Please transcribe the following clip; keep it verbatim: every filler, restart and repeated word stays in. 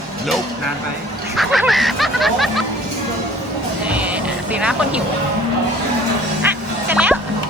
นานไป สีหน้าคนหิว อ่ะ เสร็จแล้ว